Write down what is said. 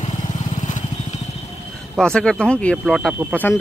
तो आशा करता हूँ कि ये प्लॉट आपको पसंद।